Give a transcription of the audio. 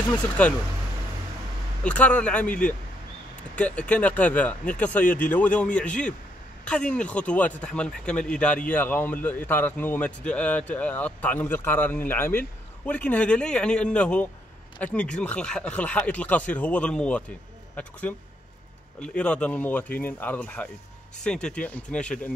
S lqanun. Lqarar lɛamili كنقابة niɣ كصيادلة wa d awem-yeɛjib, qa dinni lxuṭuwat, ad traḥem ɣer lmeḥkama lidariya, ɣawem liṭarat-nwem, ad tṭeɛnem di lqarar-nni n lɛamil, ولكن هذا لا يعني أنه ad tneggzem x lḥa'iṭ lqaṣir huwa d lmuwaṭin. Ad tekksem l'irada n lmuwaṭinin ɛerḍ lḥa'iṭ. Ssayntati netnacad.